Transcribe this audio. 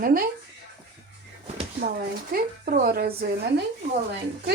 Маленький, прорезинений, маленький.